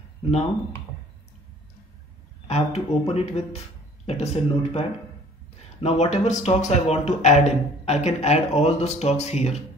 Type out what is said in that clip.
Now I have to open it with, let us say, Notepad. Now whatever stocks I want to add in, I can add all the stocks here.